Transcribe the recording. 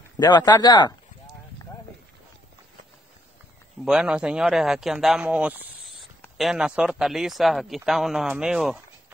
¿Ya va a estar ya? Bueno, señores, aquí andamos en las hortalizas. Aquí están unos amigos.